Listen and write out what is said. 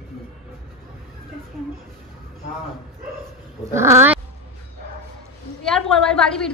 हाँ यार, वो वाली।